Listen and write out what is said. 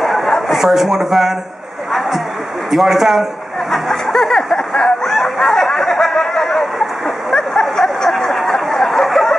The first one to find it. You already found it?